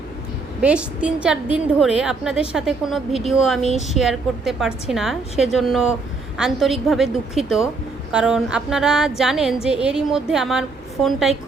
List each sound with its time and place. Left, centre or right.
0.6 s a woman's voice: centre
3.6 s speech: left
3.9 s a woman's voice: centre